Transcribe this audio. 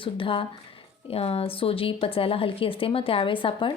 सुद्धा सोजी पचायला हलकी असते. मग त्यावेळेस आपण.